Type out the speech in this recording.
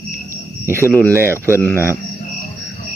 นี่คือรุ่นแรกเพิ่นนะครับ